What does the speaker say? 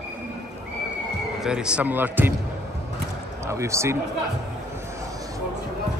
Very similar team that we've seen.